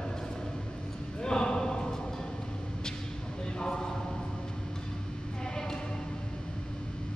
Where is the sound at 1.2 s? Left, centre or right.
Centre.